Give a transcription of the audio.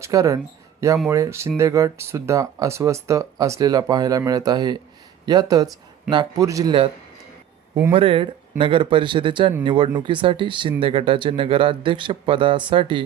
राजकारण यामुळे शिंदे गटसुद्धा अस्वस्थ असलेला पाहायला मिळत आहे. यातच नागपूर जिल्ह्यात उमरेड नगरपरिषदेच्या निवडणुकीसाठी शिंदे गटाचे नगराध्यक्ष पदासाठी.